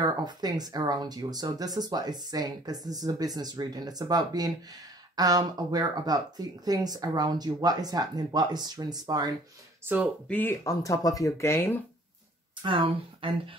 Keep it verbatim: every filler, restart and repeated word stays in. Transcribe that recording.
Of things around you. So this is what it's saying, because this is a business reading. It's about being um, aware about th- things around you, what is happening, what is transpiring. So be on top of your game. Um, and